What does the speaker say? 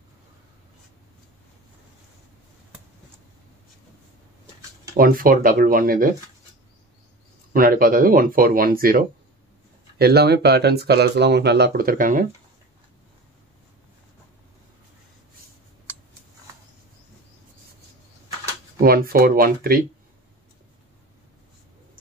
1411 இது முன்னாடி பார்த்தது 1410. எல்லாமே பேட்டர்ன்ஸ் கலர்ஸ்லாம் உங்களுக்கு நல்லா கொடுத்துருக்காங்க. 1413.